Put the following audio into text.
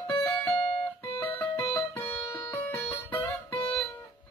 (no speech)